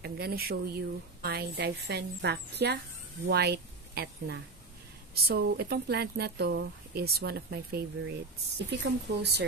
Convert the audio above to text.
I'm gonna show you my Dieffenbachia White Etna. So, itong plant na to is one of my favorites. If you come closer,